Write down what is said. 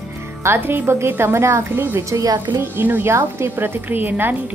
ಆದರೆ ಈ ಬಗ್ಗೆ ತಮನ್ನಾ ಆಗಲಿ ವಿಜಯ್ ಆಗಲಿ ಇನ್ನು ಯಾವುದೇ ಪ್ರತಿಕ್ರಿಯೆಯನ್ನ ನೀಡಿಲ್ಲ.